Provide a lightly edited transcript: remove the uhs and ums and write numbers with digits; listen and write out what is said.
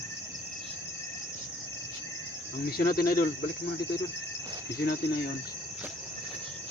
Ang mission natin, idol, balik muna dito, idol. Mission natin na yon.